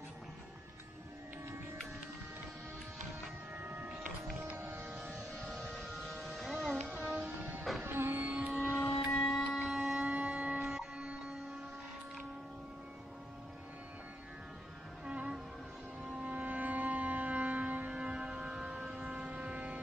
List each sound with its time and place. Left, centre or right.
3.5 s a sound: right
4.6 s music: right
5.1 s vehicle: centre
5.9 s music: centre
7.8 s music: right
8.6 s a sound: left
9.3 s wind instrument: centre
9.6 s a sound: centre
10.0 s music: right
15.0 s music: right
16.0 s civil defense siren: right